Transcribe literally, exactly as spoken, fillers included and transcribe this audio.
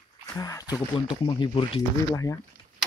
Ah, cukup untuk menghibur diri lah ya.